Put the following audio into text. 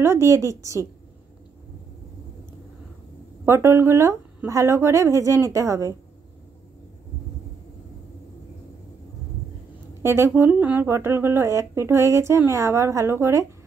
দিয়ে দিচ্ছি। পটলগুলো ভালো করে ভেজে নিতে হবে। এ দেখুন, আমার পটলগুলো এক পিঠ হয়ে গেছে। আমি আবার ভালো করে